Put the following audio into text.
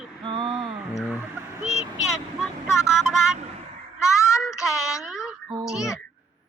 อ๋อ ที่ 7 กุมภาพันธ์น้ำแข็ง โอ้ ที่